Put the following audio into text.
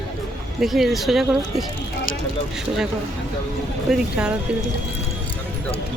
দেখি সোজা করো, দেখি সোজা করো, ওই দিকটা আরো দিকে।